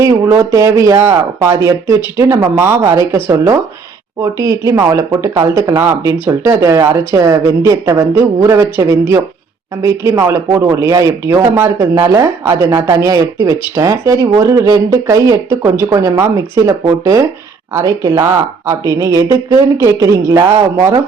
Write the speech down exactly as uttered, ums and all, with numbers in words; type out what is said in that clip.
இவ்வளோ தேவையா? பாதி எடுத்து வச்சுட்டு நம்ம மாவு அரைக்க சொல்லும் போட்டு இட்லி மாவில் போட்டு கலந்துக்கலாம் அப்படின்னு சொல்லிட்டு அதை அரைச்ச வெந்தயத்தை வந்து ஊற வச்ச வெந்தயம் நம்ம இட்லி மாவில் போடுவோம் இல்லையா, எப்படியோ சுத்தமாக இருக்கிறதுனால அதை நான் தனியாக எடுத்து வச்சுட்டேன். சரி, ஒரு ரெண்டு கை எடுத்து கொஞ்சம் கொஞ்சமாக மிக்சியில் போட்டு அரைக்கலாம் அப்படின்னு. எதுக்குன்னு கேட்குறீங்களா? முறம்.